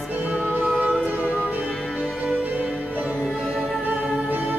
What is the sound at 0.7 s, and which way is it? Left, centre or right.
Music, centre.